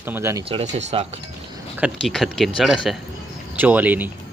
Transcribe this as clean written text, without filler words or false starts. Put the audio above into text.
મજાની ચડે છે શાક, ખટકી ખટકીને ચડે છે ચોલીની.